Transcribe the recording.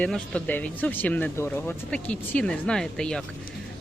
99. Зовсім недорого. Це такі ціни, знаєте як.